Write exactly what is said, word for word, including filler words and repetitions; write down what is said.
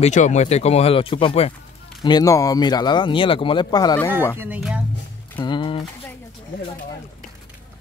Bicho, muestre cómo se lo chupan, pues. No, mira la Daniela, cómo le pasa la lengua. Mm.